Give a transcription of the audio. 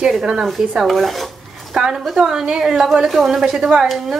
എടുക്കണം നമുക്ക് ഈ സവോള. കാണുമ്പോൾ തോനെ ഉള്ള പോലെ തോന്നും, പക്ഷെ ഇത് വഴന്ന്